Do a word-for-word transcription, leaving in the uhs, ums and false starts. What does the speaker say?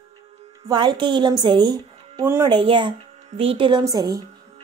வாழ்க்கையிலும் சரி, உன்னுடைய வீட்டிலும் சரி.